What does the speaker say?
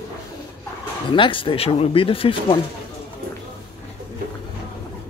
The next station will be the fifth one.